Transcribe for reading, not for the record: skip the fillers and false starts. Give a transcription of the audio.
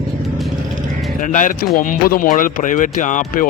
2009 model private Ape.